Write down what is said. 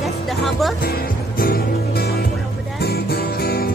That's the harbor. Over there.